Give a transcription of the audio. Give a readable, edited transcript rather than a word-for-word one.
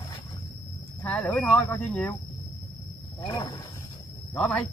Hai lưỡi thôi, coi chi nhiều. Rồi mày.